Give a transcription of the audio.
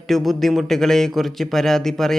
മറ്റു ബുദ്ധിമുട്ടുകളെക്കുറിച്ച് പരാതി.